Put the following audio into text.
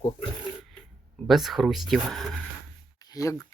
Без хрустів. Як